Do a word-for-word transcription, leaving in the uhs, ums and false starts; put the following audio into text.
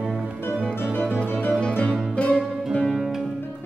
(no speech)